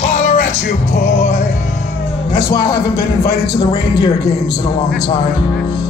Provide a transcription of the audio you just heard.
Holler at you, boy. That's why I haven't been invited to the reindeer games in a long time.